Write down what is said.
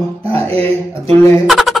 Tae, atule.